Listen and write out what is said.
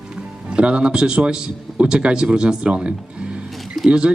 Rada na przyszłość? Uciekajcie w różne strony. Jeżeli